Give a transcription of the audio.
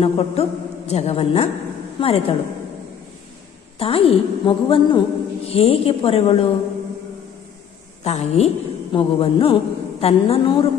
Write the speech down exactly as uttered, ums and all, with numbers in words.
ಕೊಟ್ಟು ಜಗವನ್ನು ಮರೆತಳು. ತಾಯಿ ಮಗುವನ್ನು ಹೇಗೆ ಪೊರೆವಳು? ತಾಯಿ ಮಗುವನ್ನು ತನ್ನ ನೂರು.